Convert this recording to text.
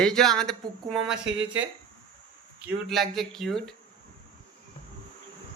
এই যে আমাদের পুক্কু মামা সেজেছে, কিউট লাগছে, কিউট।